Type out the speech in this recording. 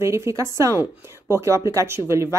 verificação, porque o aplicativo ele vai